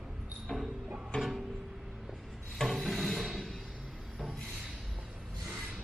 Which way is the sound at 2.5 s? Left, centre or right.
Centre.